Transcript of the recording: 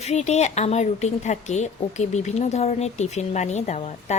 Everyday আমার routine থাকে ওকে বিভিন্ন ধরনের টিফিন বানিয়ে দেওয়া। তার